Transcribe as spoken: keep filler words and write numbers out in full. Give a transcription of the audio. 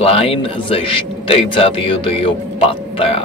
Line ze čtyřicátého druhého patra.